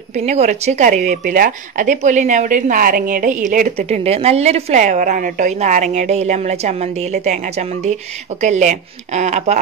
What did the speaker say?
പിന്നെ കുറച്ച് കറിവേപ്പില. അതേപോലെ ഞാൻ ഇവിടെ ഒരു നാരങ്ങയുടെ ഇല എടുത്തിട്ടുണ്ട്. നല്ലൊരു ഫ്ലേവറാണ് കേട്ടോ ഈ നാരങ്ങയുടെ ഇല നമ്മളെ ചമ്മന്തിയിൽ, തേങ്ങാ ചമ്മന്തി ഒക്കെ അല്ലേ, അപ്പോൾ.